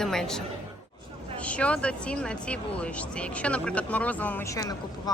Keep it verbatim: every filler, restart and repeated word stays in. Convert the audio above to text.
Менше. Щодо цін на цій вуличці, якщо, наприклад, морозиво ми щойно купували.